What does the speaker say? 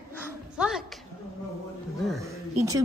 Look. There. YouTube.